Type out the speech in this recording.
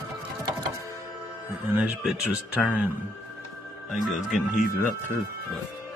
And this bitch was turning, like it was getting heated up too. But.